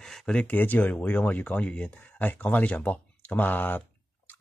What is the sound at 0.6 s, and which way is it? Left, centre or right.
Speech, left.